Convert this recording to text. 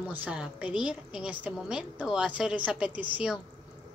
Vamos a pedir en este momento, hacer esa petición.